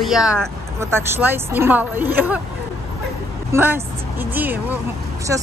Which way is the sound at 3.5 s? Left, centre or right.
Centre.